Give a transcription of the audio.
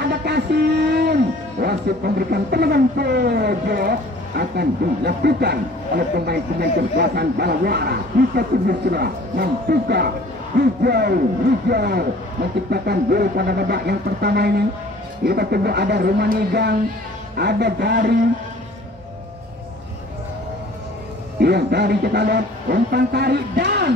Ada Kasim. Wasit memberikan tendangan pojok akan dilakukan oleh pemain-pemain kesebelasan Balawara. Kita tunggu sudah membuka hijau-hijau menciptakan gol pada babak yang pertama ini. Kita tunggu ada Rumanigang, ada Dari. Yang dari kita lihat umpan tarik dan